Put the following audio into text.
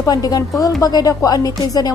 Dengan pelbagai dakwaan netizen yang